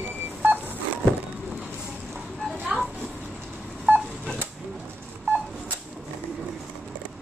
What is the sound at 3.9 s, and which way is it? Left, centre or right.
Telephone dialing, right.